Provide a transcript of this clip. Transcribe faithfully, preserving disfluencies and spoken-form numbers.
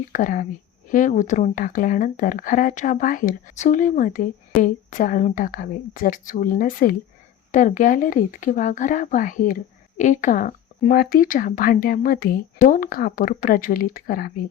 करावे. हे उतरून टाकल्यानंतर घराच्या बाहेर चुलीमध्ये ते जाळून टाकावे. जर चूल नसेल तर गॅलरीत किंवा घराबाहेर एका मातीच्या भांड्यामध्ये दोन कापूर प्रज्वलित करावे.